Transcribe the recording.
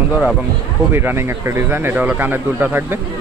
সুন্দর এবং খুবই রানিং একটা ডিজাইন। এটা হলো কানের দুলটা থাকবে।